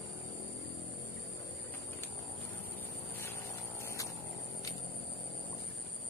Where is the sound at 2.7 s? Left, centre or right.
Centre.